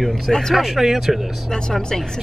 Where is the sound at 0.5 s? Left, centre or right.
Centre.